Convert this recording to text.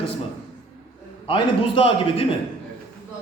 Kısmı. Aynı buzdağı gibi değil mi?